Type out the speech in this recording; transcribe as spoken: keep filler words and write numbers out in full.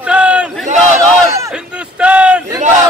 Hindustan.